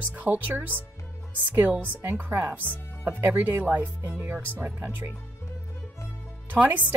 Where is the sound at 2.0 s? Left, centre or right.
Right.